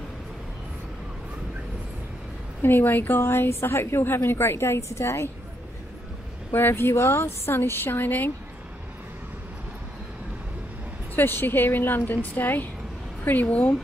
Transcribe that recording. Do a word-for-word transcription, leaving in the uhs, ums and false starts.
Anyway guys, I hope you're all having a great day today. Wherever you are, sun is shining. Especially here in London today. Pretty warm.